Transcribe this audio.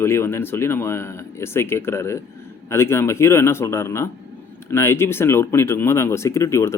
வெளியே வந்தேன்னு சொல்லி நம்ம எஸ்ஐ கேட்குறாரு. அதுக்கு நம்ம ஹீரோ என்ன சொல்கிறாருன்னா, நான் எஜிபிஷனில் ஒர்க் பண்ணிட்டு இருக்கும்போது அங்கே செக்யூரிட்டி ஒருத்தர்.